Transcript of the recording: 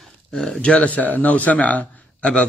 جالس أنه سمع أبا.